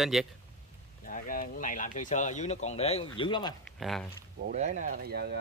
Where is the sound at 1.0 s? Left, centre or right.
Left.